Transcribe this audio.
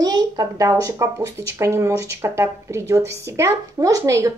Когда уже капусточка немножечко так придет в себя, можно ее